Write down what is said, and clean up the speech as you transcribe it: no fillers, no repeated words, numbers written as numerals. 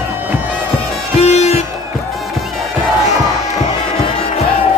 (no speech)